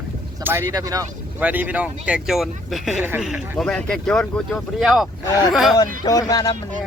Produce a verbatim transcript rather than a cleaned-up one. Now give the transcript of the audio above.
สบายดีนะพี่น้อง สวัสดีพี่น้องแกงโจร บ่แม่นแกงโจรกูโจรเปรี้ยว เออโจรโจรมานะมัน